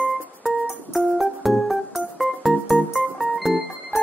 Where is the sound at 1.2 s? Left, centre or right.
Centre.